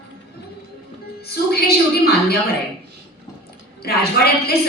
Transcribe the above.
सुख हे शेवटी मान्यावर आहे. राजवाड्यातले.